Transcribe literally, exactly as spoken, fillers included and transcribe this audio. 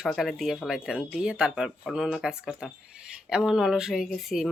সকালে দিয়ে ফেলাইতাম, দিয়ে তারপর অন্য অন্য কাজ করতাম। এমন অলস হয়ে গেছি।